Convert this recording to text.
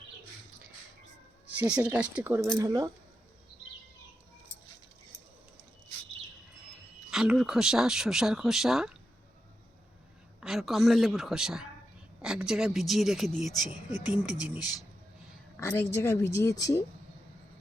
শেষের কাজটি করবেন হলো আলুর খোসা, শসার খোসা আর কমলা লেবুর খোসা এক জায়গায় ভিজিয়ে রেখে দিয়েছি, এই তিনটে জিনিস। আর এক জায়গায় ভিজিয়েছি।